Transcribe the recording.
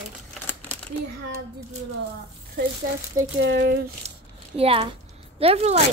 We have these little princess stickers. Yeah, they're for like